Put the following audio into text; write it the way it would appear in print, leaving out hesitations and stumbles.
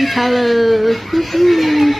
Color.